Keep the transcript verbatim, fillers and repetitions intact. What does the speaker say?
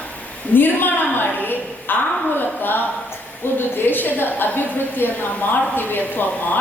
ನಿರ್ಮಾಣ ಮಾಡಿ ಆ ಮೂಲಕ ಒಂದು ದೇಶದ ಅಭಿವೃದ್ಧಿಯನ್ನು ಮಾಡ್ತೀವಿ ಅಥವಾ.